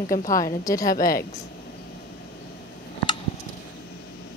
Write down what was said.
Pumpkin pie, and it did have eggs.